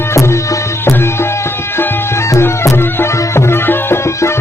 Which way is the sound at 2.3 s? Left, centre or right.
Left.